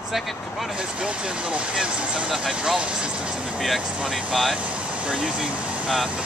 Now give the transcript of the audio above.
Second, Kubota has built-in little pins in some of the hydraulic systems in the BX25 for using the